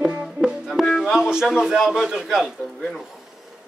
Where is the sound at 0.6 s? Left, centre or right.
Centre.